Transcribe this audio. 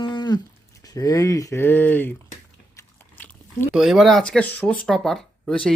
সেই সেই। তো এবারে আজকে শো স্টপার রয়েছে।